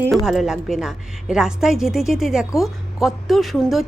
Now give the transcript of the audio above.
ভালো লাগবে না। রাস্তায় যেতে যেতে দেখো কত সুন্দর।